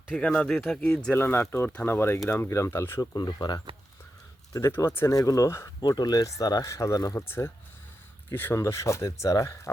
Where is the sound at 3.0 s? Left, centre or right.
Left.